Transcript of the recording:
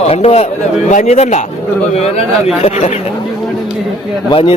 രണ്ട് വനിതണ്ടാ? വനിത.